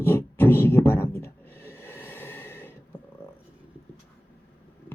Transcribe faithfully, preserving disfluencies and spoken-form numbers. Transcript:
주시기 바랍니다.